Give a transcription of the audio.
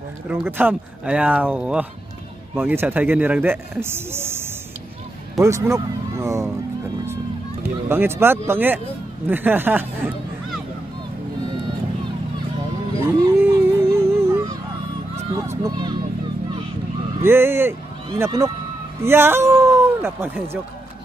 Ronggittam. Ayao. Bang·e cha·taigen iarangde. Bol chipnok. Oh, kita masuk. Bang·e chipat, bang·e. Chipnok, chipnok. Ye, ye, ye. Ina punok. Yao, napangtaijok.